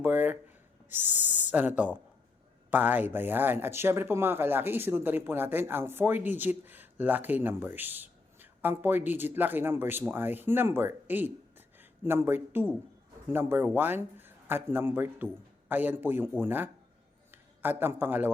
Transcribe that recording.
Ano to? 5. Ayan. At syempre po mga kalaki, isunod na rin po natin ang 4-digit lucky numbers. Ang 4-digit lucky numbers mo ay number 8, number 2, number 1, at number 2. Ayan po yung una. At ang pangalawa.